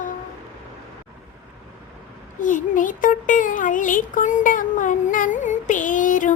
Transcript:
என்னை தொட்டு அள்ளி கொண்ட மன்னன் பேரும்.